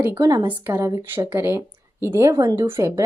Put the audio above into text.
ಎಲ್ಲರಿಗೂ ನಮಸ್ಕಾರ ವೀಕ್ಷಕರೇ. ಇದೇ ಒಂದು ಫೆಬ್ರವರಿ.